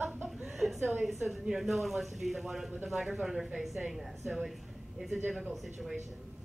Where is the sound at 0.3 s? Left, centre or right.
Centre.